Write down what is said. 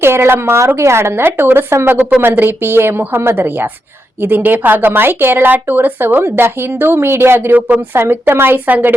Keralam മാറുകയാണെന്ന് tourism വകുപ്പ് മന്ത്രി PA Muhammad Riyas. ഇതിന്റെ ഭാഗമായി കേരള ടൂറിസവും the Hindu media ഗ്രൂപ്പും സംയുക്തമായി.